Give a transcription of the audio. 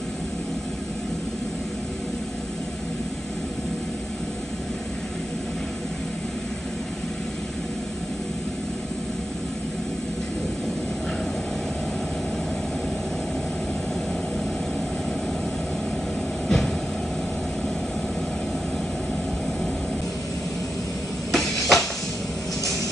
(no speech)